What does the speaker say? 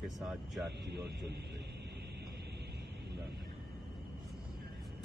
के साथ जाती और जुल्म।